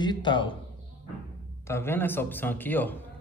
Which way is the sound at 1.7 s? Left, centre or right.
Centre.